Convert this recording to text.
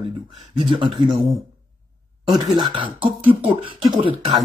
Li di antre nan ou. Antre lakay ou. Ki kote kay?